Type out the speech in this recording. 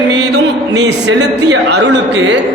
மீதும் நீ செலுத்திய அருளுக்கு.